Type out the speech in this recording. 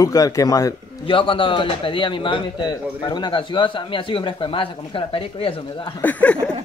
Azúcar, ¿qué más? Yo cuando le pedí a mi mami para una gaseosa, me hacía un fresco de masa, como que era perico, y eso me da.